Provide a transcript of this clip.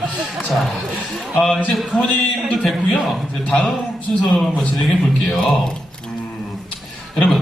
자, 이제 부모님도 뵙고요. 이제 다음 순서로 한번 진행해 볼게요. 여러분.